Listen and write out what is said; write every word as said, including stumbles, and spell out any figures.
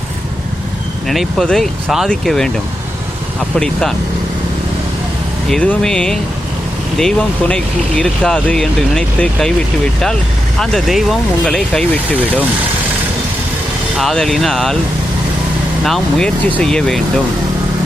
நினைப்பதை சாதிக்க வேண்டும். அப்படித்தான் எதுவுமே தெய்வம் துணை இருக்காது என்று நினைத்து கைவிட்டு விட்டால் அந்த தெய்வம் உங்களை கைவிட்டுவிடும். ஆதலினால் நாம் முயற்சி செய்ய வேண்டும்.